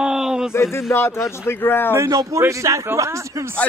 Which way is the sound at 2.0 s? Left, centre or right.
Right.